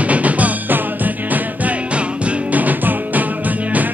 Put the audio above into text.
Pokolenie dekomentów, pokolenie.